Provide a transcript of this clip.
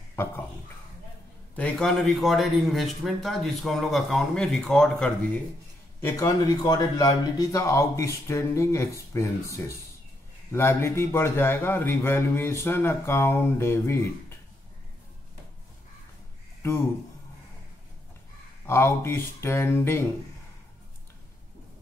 Account. तो एक unrecorded investment था जिसको हम लोग अकाउंट में रिकॉर्ड कर दिए। एक अनरिकॉर्डेड लाइबिलिटी था, outstanding expenses, liability बढ़ जाएगा, revaluation account debit to outstanding।